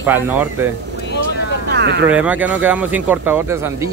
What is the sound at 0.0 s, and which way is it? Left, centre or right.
Speech, centre.